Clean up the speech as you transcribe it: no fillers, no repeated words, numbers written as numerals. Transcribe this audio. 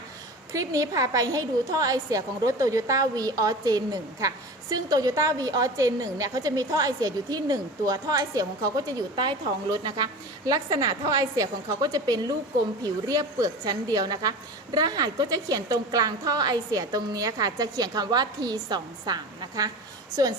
คลิปนี้พาไปให้ดูท่อไอเสียของรถ Toyota Vios J1 ค่ะ ซึ่ง Toyota Vios J1 เนี่ยเขาจะมีท่อไอเสียอยู่ที่ 1 ตัว ท่อไอเสียของเขาก็จะอยู่ใต้ท้องรถนะคะ ลักษณะท่อไอเสียของเขาก็จะเป็นลูกกลมผิวเรียบเปลือกชั้นเดียวนะคะ รหัสก็จะเขียนตรงกลางท่อไอเสียตรงนี้ค่ะ จะเขียนคำว่า T23 นะคะ ส่วน